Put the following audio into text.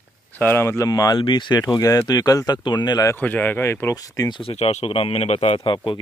सारा मतलब माल भी सेट हो गया है। तो ये कल तक तोड़ने लायक हो जाएगा। अप्रोक्स 300 से 400 ग्राम मैंने बताया था आपको।